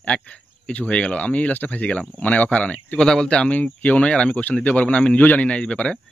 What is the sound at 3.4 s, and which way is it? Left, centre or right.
Speech, left.